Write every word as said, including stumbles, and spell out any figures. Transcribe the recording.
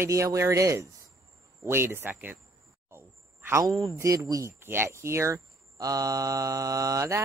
Idea where it is. Wait a second. How did we get here? Uh, that.